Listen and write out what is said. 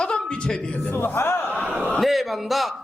কদম বিছিয়ে দিয়ে দেন। নে বান্দা।